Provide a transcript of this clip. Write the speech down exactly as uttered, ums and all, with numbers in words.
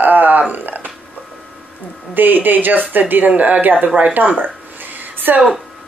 Um, they, they just didn't uh, get the right number. So.